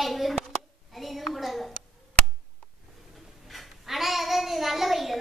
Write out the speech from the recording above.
அது இதுவும் போடுவாங்க. ஆனால் அதாவது நல்ல வழியில.